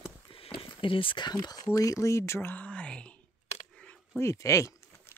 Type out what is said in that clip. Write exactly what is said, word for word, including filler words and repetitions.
It is completely dry. Oy vey.